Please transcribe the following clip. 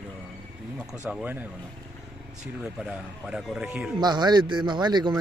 Tuvimos cosas buenas y bueno, sirve para corregir. Más vale.